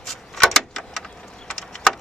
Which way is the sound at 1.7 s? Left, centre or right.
Centre.